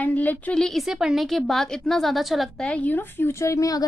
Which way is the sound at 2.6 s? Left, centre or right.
Left.